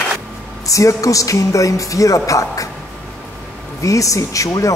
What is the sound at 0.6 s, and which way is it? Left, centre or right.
Speech, left.